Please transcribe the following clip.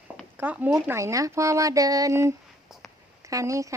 ก็ move หน่อยนะ เพราะว่าเดิน ค่ะนี่ค่ะ